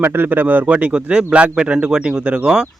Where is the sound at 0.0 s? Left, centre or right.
Right.